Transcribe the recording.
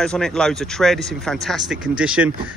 On it, loads of tread, it's in fantastic condition.